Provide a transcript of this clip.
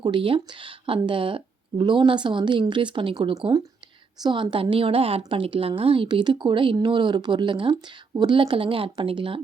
கூடிய அந்த க்ளோனஸை வந்து இன்க்ரீஸ் பண்ணி கொடுக்கும். ஸோ அந்த தண்ணியோட ஆட் பண்ணிக்கலாங்க. இப்போ இது கூட இன்னொரு ஒரு பொருளுங்க, உருளைக்கிழங்கு ஆட் பண்ணிக்கலாம்.